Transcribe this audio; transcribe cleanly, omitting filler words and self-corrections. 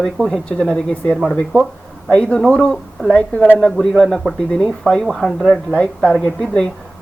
ಹೆಚ್ಚು ಜನರಿಗೆ ಶೇರ್ ಮಾಡಬೇಕು. 500 ಲೈಕ್ಗಳನ್ನು ಗುರಿಗಳನ್ನು ಕೊಟ್ಟಿದ್ದೀನಿ. 500 ಲೈಕ್ ಟಾರ್ಗೆಟ್ ಇದ್ದರೆ.